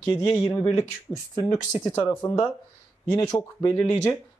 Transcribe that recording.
47'ye 21'lik üstünlük City tarafında yine çok belirleyici.